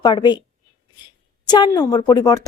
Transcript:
পারবে। 4 নম্বর পরিবর্তন।